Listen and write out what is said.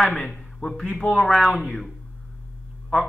With people around you are